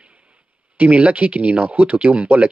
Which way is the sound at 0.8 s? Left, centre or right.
Right.